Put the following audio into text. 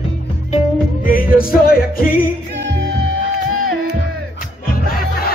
Que yo estoy aquí.